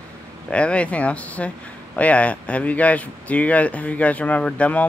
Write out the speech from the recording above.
Do I have anything else to say? Oh yeah, have you guys remembered Demo?